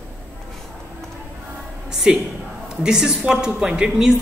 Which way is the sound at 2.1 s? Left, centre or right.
Centre.